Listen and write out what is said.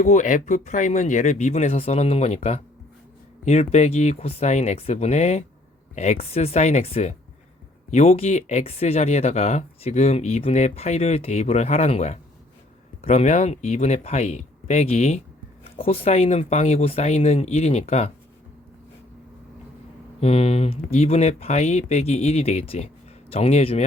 그리고 f'은 얘를 미분해서 써놓는 거니까 1 빼기 코사인 x분의 x 사인 x, 여기 x 자리에다가 지금 2분의 파이를 대입을 하라는 거야. 그러면 2분의 파이 빼기 코사인은 빵이고 사인은 1이니까 2분의 파이 빼기 1이 되겠지. 정리해주면.